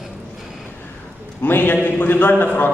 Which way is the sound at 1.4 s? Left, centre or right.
Left.